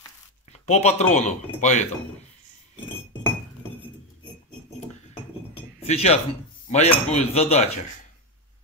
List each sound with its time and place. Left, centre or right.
0.5 s speech: centre
5.6 s clink: centre
6.7 s cutlery: centre